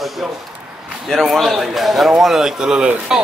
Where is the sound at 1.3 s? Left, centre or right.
Centre.